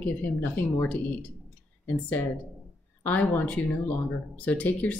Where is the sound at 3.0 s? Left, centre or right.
Left.